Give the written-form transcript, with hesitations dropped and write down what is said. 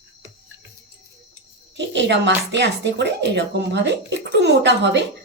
ঠিক এইরকম আস্তে আস্তে করে এরকমভাবে একটু মোটা হবে।